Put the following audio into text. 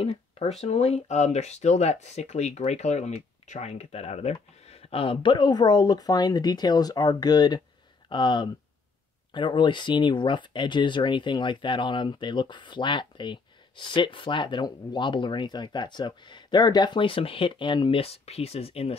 Personally, there's still that sickly gray color. Let me try and get that out of there. But overall, look fine. The details are good. I don't really see any rough edges or anything like that on them. They look flat. They sit flat. They don't wobble or anything like that. So there are definitely some hit and miss pieces in the